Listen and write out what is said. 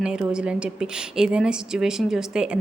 రోజులు అని చెప్పి ఏదైనా సిచ్యువేషన్ చూస్తే.